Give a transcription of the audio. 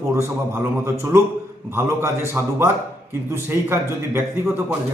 পৌরসভা ভালো মতো চলুক, ভালো কাজে সাধুবাদ, কিন্তু সেই কাজ যদি ব্যক্তিগত পর্যায়ে।